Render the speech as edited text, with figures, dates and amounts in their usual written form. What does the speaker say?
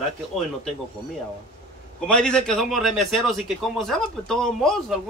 Que hoy no tengo comida, ¿va? Como ahí dicen que somos remeseros y que cómo se llama, pues todos modos,